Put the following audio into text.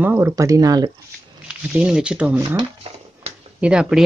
ஒரு 14 அப்படின்னு வச்சுட்டோம்னா இதை அப்படியே.